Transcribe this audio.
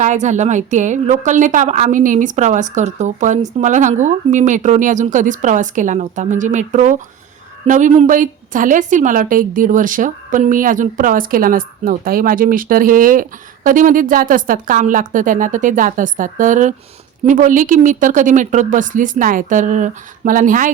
काय झालं माहिती आहे, लोकलने तर आम्ही नेहमीच प्रवास करतो, पण तुम्हाला सांगू, मी मेट्रोने अजून कधीच प्रवास केला नव्हता. म्हणजे मेट्रो नवी मुंबईत झाले असतील मला वाटतं 1-1.5 वर्ष, पण मी अजून प्रवास केला नव्हता. हे माझे मिस्टर हे कधीमधीच जात असतात, काम लागतं त्यांना तर ते जात असतात. तर मी बोलली की मी तर कधी मेट्रोत बसलीच नाही, तर मला न्या.